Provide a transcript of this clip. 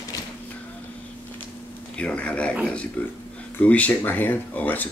He don't know how to act, does he, Boo? Boo, you shake my hand? Oh, that's a